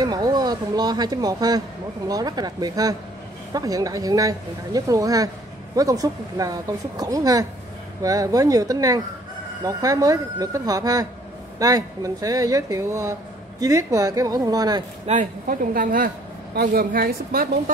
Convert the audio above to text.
Mẫu thùng loa 2.1 ha, mẫu thùng loa rất là đặc biệt ha, rất là hiện đại hiện nay, hiện đại nhất luôn ha, với công suất là công suất khủng ha, và với nhiều tính năng đột phá mới được tích hợp ha. Đây mình sẽ giới thiệu chi tiết về cái mẫu thùng loa này. Đây, khối trung tâm ha, bao gồm hai cái sub bass 4 tấc.